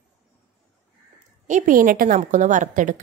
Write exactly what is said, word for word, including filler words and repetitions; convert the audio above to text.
ഈ പീനട്ട് നമുക്കൊന്ന് വറുത്തെടുക്കാം.